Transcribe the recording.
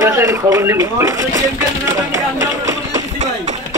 খবর নেব।